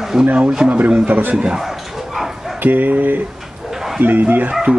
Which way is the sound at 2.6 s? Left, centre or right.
Right.